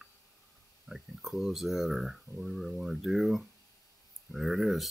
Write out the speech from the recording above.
I can close that or whatever I want to do. There it is.